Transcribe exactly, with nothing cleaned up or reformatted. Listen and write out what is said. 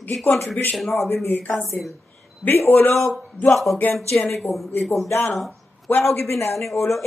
Gi contribution ma wabimiyo i council bi olo dwoko gen cen i kom i kom dano weko gibineno ni olo.